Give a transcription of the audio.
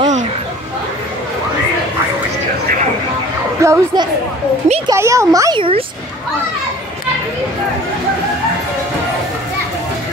Rose Mikael Myers.